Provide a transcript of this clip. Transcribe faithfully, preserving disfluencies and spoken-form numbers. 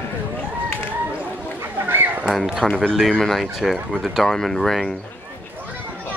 And kind of illuminate it with a diamond ring.